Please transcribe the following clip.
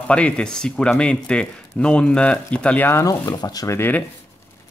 Parete, sicuramente non italiano, ve lo faccio vedere.